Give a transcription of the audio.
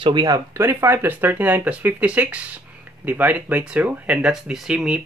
So we have 25 plus 39 plus 56 divided by 2, and that's the semi.